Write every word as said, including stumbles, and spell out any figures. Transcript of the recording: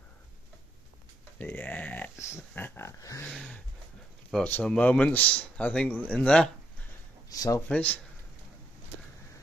Yes. Photo moments, I think, in there. Selfies.